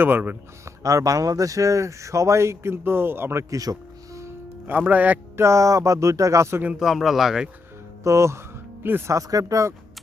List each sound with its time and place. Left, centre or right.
0.0 s speech: right
0.6 s speech: right
3.5 s music: right; by 5.2 s centre
5.4 s speech: right
6.7 s speech: centre
8.0 s speech: right
9.1 s speech: right